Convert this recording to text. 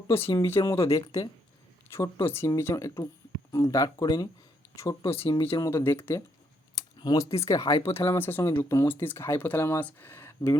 ছোট্ট সিম বীজের মতো দেখতে, ছোট্ট সিম বীজের, একটু ডার্ক করে নিই, ছোট্ট সিম বীজের মতো দেখতে, মস্তিষ্কের হাইপোথ্যালামাসের সঙ্গে যুক্ত। মস্তিষ্কের হাইপোথ্যালামাস বিভিন্ন।